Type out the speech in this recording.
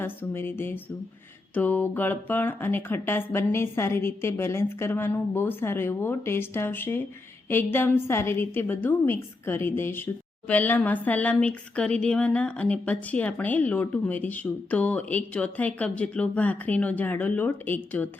રસ ઉમેરી દઈશું. તો ગળપણ અને ખટાશ બંને સારી રીતે બેલેન્સ કરવાનું, બહુ સારો એવો ટેસ્ટ આવશે. એકદમ સારી રીતે બધું મિક્સ કરી દઈશું. પહેલાં મસાલા મિક્સ કરી દેવાના અને પછી આપણે લોટ ઉમેરીશું. તો 1/4 કપ જેટલો ભાખરીનો જાડો લોટ, 1/4.